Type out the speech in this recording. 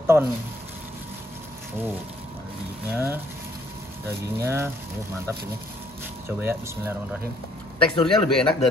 Ton. Oh, ada bijinya, dagingnya, mantap ini. Coba ya, bismillahirrahmanirrahim. Teksturnya lebih enak.